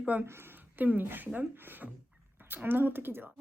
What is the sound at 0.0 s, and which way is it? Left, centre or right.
Speech, right.